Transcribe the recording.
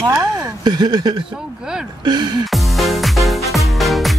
Wow, so good.